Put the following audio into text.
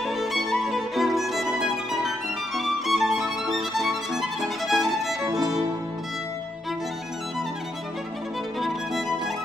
(no speech)